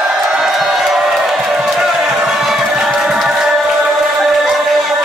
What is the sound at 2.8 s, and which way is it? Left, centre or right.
Chicken, centre.